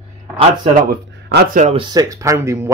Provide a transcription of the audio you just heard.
I'd say that was 6 pound in.